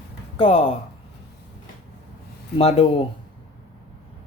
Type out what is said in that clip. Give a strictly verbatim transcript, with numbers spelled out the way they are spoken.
ก็ มาดู